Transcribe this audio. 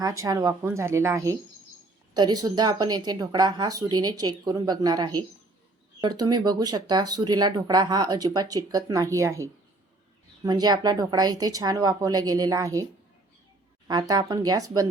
हा छान वाफवून झालेला आहे. तरीसुद्धा आपण येथे ढोकळा हा सुरीने चेक करून बघणार आहे. तर तुम्ही बघू शकता, सुरीला ढोकळा हा अजिबात चिटकत नाही आहे. म्हणजे आपला ढोकळा इथे छान वाफवला गेलेला आहे. आता आपण गॅस बंद.